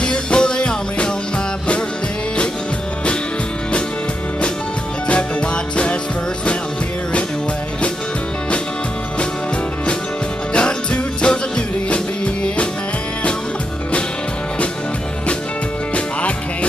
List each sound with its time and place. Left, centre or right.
0.0 s music: left
10.5 s music: left
15.9 s music: left